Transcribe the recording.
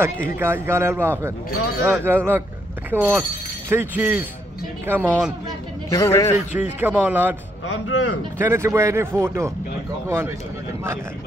You can't help laughing. Look, look, come on. Say cheese. Come on. Give away. Say cheese. Come on, lads. Andrew. Pretend it's a wedding photo. Go on.